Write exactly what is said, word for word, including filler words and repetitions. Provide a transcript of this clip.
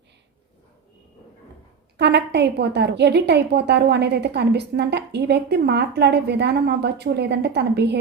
Connect అయిపోతారు, edit అయిపోతారు అనేది అయితే కనిపిస్తుంది. అంటే ఈ వ్యక్తి మాట్లాడే విధానం అవ్వచ్చు, లేదంటే తన బిహేవియర్.